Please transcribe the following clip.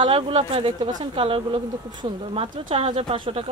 কালারগুলো আপনারা দেখতে পাচ্ছেন, কালারগুলো কিন্তু খুব সুন্দর। মাত্র 4500 টাকা।